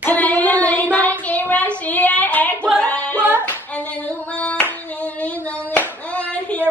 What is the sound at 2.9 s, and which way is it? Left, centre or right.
Singing, left.